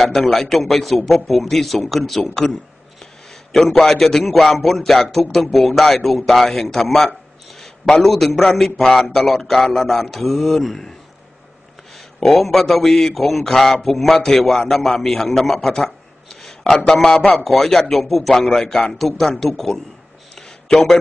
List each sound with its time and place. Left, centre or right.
0.0 s a man's voice: centre
3.5 s a man's voice: centre
12.2 s a man's voice: centre
18.4 s a man's voice: centre
20.3 s a sound: centre